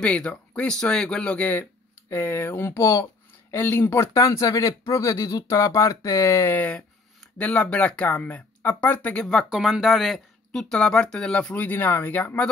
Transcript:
Ripeto, questo è quello che un po' è l'importanza vera e propria di tutta la parte dell'albero a camme. A parte che va a comandare tutta la parte della fluidinamica, ma